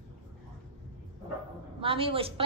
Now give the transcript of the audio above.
Mommy was playing.